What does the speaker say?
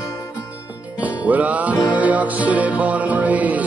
Well, I'm New York City born and raised.